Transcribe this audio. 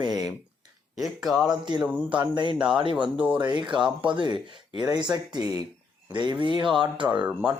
எக்காலத்திலும் தன்னை நாடி வந்தோரை காப்பது இறைசக்தி, தெய்வீக ஆற்றல்.